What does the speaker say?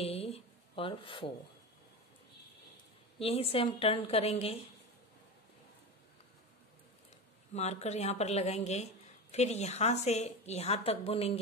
और 4। यहीं से हम टर्न करेंगे, मार्कर यहाँ पर लगाएंगे, फिर यहाँ से यहाँ तक बुनेंगे।